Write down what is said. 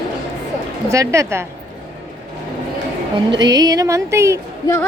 ಜಡ್ಡತ ಒಂದು ಏ ಏನೋ ಮಂತೈ.